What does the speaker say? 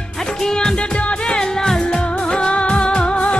اکھیاں دے ڈورے لا لو۔